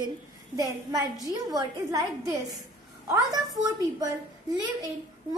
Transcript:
Then my dream world is like this. All the four people live in